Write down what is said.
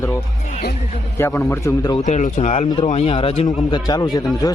મિત્રો, ત્યાં પણ મરચું મિત્રો ઉતરેલું છે. હાલ મિત્રો અહીંયા હરાજીનું કામકાજ ચાલુ છે, તમે જોઈ.